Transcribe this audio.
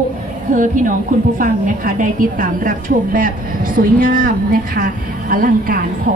เพื่อพี่น้องคุณผู้ฟังนะคะได้ติดตามรับชมแบบสวยงามนะคะอลังการพอ